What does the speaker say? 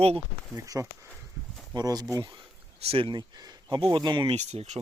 Колу, якщо мороз був сильний, або в одному місці, якщо.